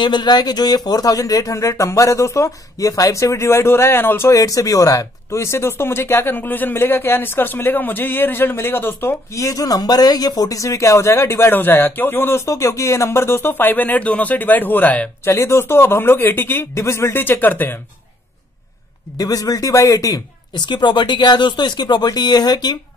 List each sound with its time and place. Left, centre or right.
0.0 s speech: left
4.3 s speech: left
9.3 s speech: left
12.4 s speech: left
15.2 s speech: left
16.7 s speech: left
19.1 s speech: left
20.5 s speech: left